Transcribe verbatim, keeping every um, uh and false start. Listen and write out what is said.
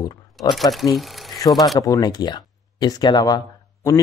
और पत्नी शोभा कपूर ने किया। इसके अलावा।